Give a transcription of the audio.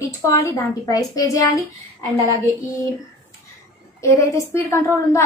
పెట్టించుకోవాలి, దానికి price pay చేయాలి. And అలాగే ఈ ఏదైతే స్పీడ్ కంట్రోల్ ఉందో.